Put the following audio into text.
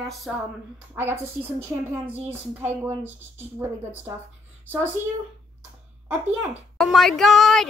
I got to see some chimpanzees, some penguins, just really good stuff. So I'll see you at the end. Oh my god!